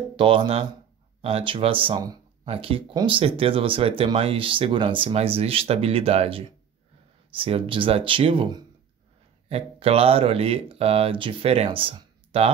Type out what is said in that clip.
Retorna a ativação. Aqui com certeza você vai ter mais segurança e mais estabilidade. Se eu desativo, é claro ali a diferença, tá?